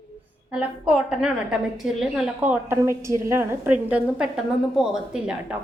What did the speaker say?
നല്ല കോട്ടൺ ആണ് കേട്ടോ മെറ്റീരിയൽ. നല്ല കോട്ടൺ മെറ്റീരിയലാണ്. പ്രിന്റൊന്നും പെട്ടെന്നൊന്നും പോവത്തില്ല കേട്ടോ.